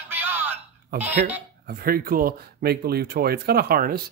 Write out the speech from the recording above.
A very cool make-believe toy. It's got a harness.